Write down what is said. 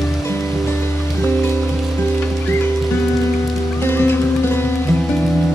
(no speech)